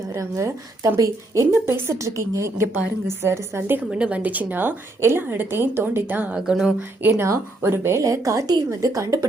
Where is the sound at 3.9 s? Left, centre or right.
Centre.